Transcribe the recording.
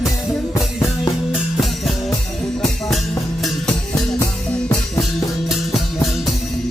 เพียงคนไทย โตบุญไฟ